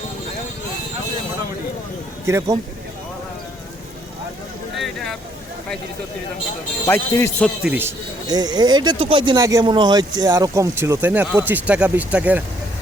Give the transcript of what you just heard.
কিরকম? 35-36। এটা তো কয়দিন আগে মনে হয় আরো কম ছিল, তাই না? 25 টাকা 20 টাকার।